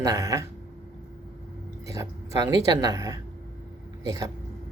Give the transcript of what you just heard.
หนา นี่ครับฝั่งนี้จะหนา นี่ครับ